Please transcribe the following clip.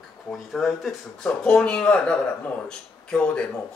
公認いただいてつんくそう、公認はだからもう今日でもう。